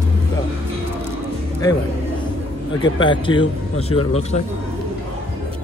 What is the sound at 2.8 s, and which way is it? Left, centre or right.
A man's voice, centre.